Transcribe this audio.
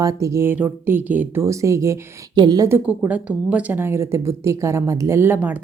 ಚಪಾತಿಗೆ, ರೊಟ್ಟಿಗೆ, ದೋಸೆಗೆ ಎಲ್ಲದಕ್ಕೂ ಕೂಡ ತುಂಬ ಚೆನ್ನಾಗಿರುತ್ತೆ ಬುತ್ತಿ ಖಾರ. ಮೊದಲೆಲ್ಲ ಮಾಡ್ತಾ.